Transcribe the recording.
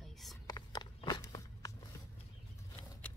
Guys.